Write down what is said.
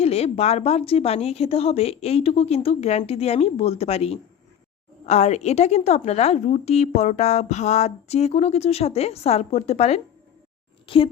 খেলে বারবার যে বানিয়ে খেতে হবে এইটুকু কিন্তু গ্যারান্টি দিয়ে আমি বলতে পারি। আর এটা কিন্তু আপনারা রুটি, পরোটা, ভাত যে কোনো কিছুর সাথে সার্ভ করতে পারেন। খেতে।